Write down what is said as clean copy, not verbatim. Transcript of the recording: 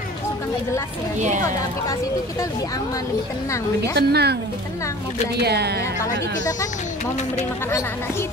Suka nggak jelas ya. Jadi kalau ada aplikasi itu kita lebih aman, lebih tenang. Lebih ya. Tenang. Lebih tenang mau Itu dia. belanja ya. Apalagi kita kan mau memberi makan anak-anak kita.